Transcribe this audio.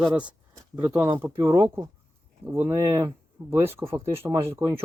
Зараз бретонам по півроку, вони близько фактично майже такого нічого.